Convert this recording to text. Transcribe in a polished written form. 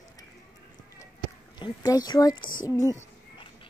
Thanks for watching.